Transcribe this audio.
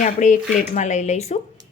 આપણે એક પ્લેટમાં લઈ લઈશું.